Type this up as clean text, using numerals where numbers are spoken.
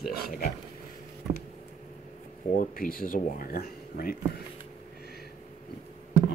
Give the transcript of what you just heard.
This, I got 4 pieces of wire, right?